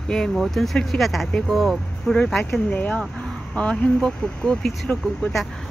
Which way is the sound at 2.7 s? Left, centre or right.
Left.